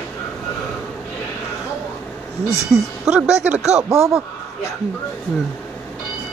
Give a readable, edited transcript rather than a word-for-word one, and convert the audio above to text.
Put it back in the cup, Mama. Yeah.